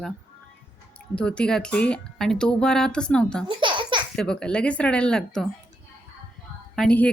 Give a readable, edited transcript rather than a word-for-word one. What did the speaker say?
धोती घातली आणि तो उभा राहतच नव्हता. ते बघा, लगेच रडायला लागतो. आणि हे.